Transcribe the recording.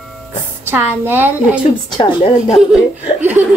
Channel. YouTube's channel, ang dami.